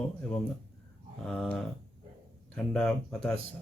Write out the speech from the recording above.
এবং ঠান্ডা বাতাস।